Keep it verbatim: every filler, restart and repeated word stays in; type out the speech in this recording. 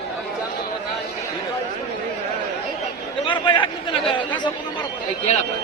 ಕೇಳಪ್ಪ.